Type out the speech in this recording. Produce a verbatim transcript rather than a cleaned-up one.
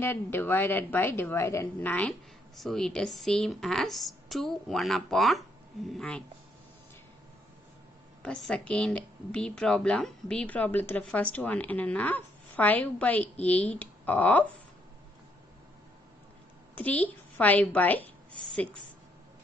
Divided by dividend nine. So it is same as two one upon nine. இப்போ second B problem. B ப்ராப்ளத்தில் first one என்னென்னா five by eight of three five by six.